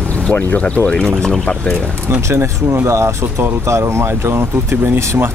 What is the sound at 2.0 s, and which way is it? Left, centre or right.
Speech, right.